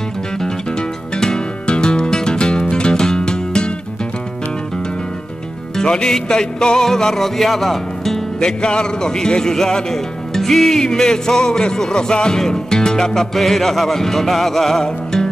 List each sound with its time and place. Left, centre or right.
1.1 s music: centre
2.0 s music: centre
2.3 s music: left
5.8 s a man's voice: centre
8.4 s a man's voice: left; by 10.8 s centre
10.8 s music: centre
13.3 s a man's voice: centre